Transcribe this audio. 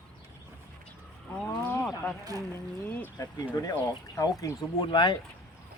อ๋อ ตัดกิ่งอย่างนี้ ตัดกิ่งตัวนี้ออก เอากิ่งสมบูรณ์ไว้